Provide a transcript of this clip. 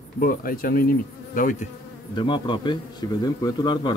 Bă, aici nu-i nimic. Dar uite, dăm aproape și vedem puietul Aardvark.